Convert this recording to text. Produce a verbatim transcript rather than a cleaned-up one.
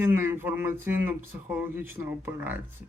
Інформаційно-психологічна операція.